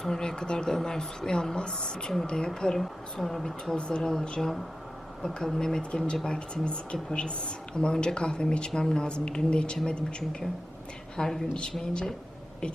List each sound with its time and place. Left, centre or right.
0.0 s speech: centre
2.8 s speech: centre
3.8 s speech: left
4.1 s speech: centre
5.9 s speech: left
11.2 s speech: centre